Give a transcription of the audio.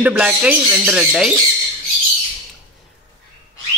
2 black I, 2 red I.